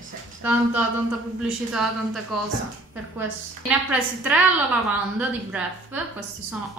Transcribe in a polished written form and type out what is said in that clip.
Tanta, tanta pubblicità, tante cose per questo. Ne ha presi tre alla lavanda di Bref, questi sono.